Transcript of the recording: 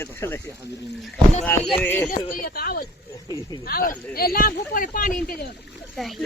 नसतं येत, आवल आवल. ए, लांब हो पोरे, पाणी आणि त्याच्यावर.